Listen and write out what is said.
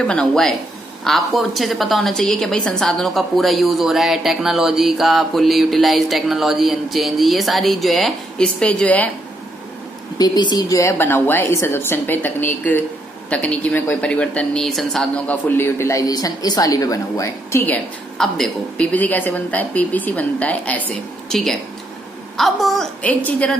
बना हुआ है। आपको अच्छे से पता होना चाहिए कि भाई संसाधनों का पूरा यूज हो रहा है, टेक्नोलॉजी का fully utilise, technology unchange, ये सारी जो है इस पे जो है पीपीसी जो है बना हुआ है। इस अजम्पशन पे तकनीकी में कोई परिवर्तन नहीं, संसाधनों का फुल्ली यूटिलाइजेशन, इस वाली पे बना हुआ है, ठीक है। अब देखो पीपीसी कैसे बनता है, पीपीसी बनता है ऐसे, ठीक है। अब एक चीज जरा।